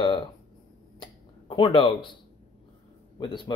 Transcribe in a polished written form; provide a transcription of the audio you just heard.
Corn dogs with the smoked.